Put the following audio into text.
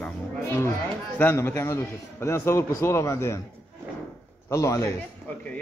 استنوا ما تعملوش، خلينا نصوركم صورة بعدين. طلعوا علي. Okay.